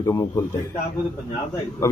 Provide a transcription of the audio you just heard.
तो मुंह खोलते हैं।